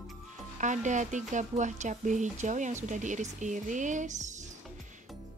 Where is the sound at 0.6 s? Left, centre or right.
Centre.